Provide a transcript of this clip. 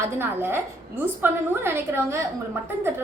அதனால லூஸ் பண்ணணும்னு நினைக்கிறவங்க உங்களை மட்டம் தட்டுற.